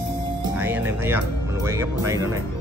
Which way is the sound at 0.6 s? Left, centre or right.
Centre.